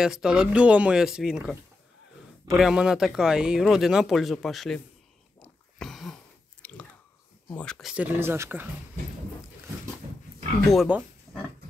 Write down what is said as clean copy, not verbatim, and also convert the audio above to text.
Стала, да, моя свинка. Прям она такая, и роды на пользу пошли. Машка, стерилизашка. Боба.